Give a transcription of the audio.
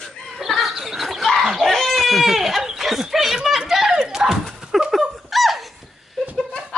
Hey, I'm just straight in my dude.